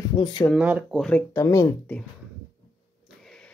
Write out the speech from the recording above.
Funcionar correctamente.